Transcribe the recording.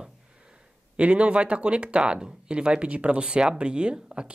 Ele não vai estar conectado. Ele vai pedir para você abrir aqui.